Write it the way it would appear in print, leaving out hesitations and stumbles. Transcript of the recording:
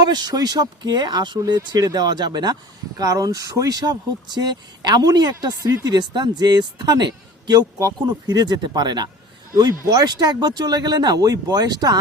তবে শৈশবকে আসলে ছেড়ে দেওয়া যাবে না, কারণ শৈশব হচ্ছে এমনই একটা স্মৃতির স্থান যে স্থানে কেউ কখনো ফিরে যেতে পারে না। ওই বয়সটা একবার চলে গেলে না, ওই বয়সটা।